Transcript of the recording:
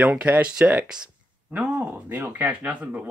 Don't cash checks. No, they don't cash nothing but.